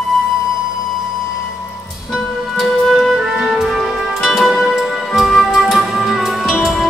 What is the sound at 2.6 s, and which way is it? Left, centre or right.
Music, centre.